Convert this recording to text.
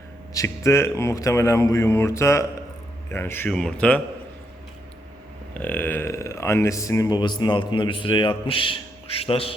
Çıktı. Muhtemelen bu yumurta, yani şu yumurta annesinin babasının altında bir süre yatmış kuşlar.